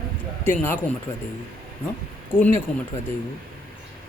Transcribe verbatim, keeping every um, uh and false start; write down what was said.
တစ်ငါးခွန်မထွက်သေးဘူးနော်ကိုးနှစ်ခွန်မထွက်သေးဘူး။